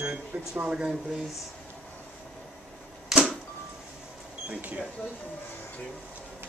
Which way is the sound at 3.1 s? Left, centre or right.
Centre.